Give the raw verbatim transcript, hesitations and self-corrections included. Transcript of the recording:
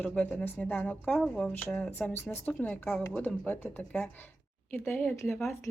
Робити на сніданок каву, а вже замість наступної кави будемо пити таке. Ідея для вас.